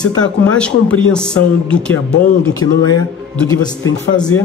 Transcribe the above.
Você está com mais compreensão do que é bom, do que não é, do que você tem que fazer.